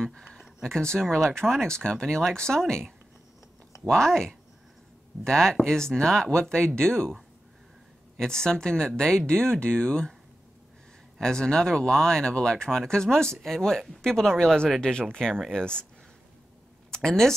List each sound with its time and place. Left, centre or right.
0.0 s speech: centre
3.9 s speech: centre
8.2 s speech: centre
11.1 s speech: centre
16.9 s speech: centre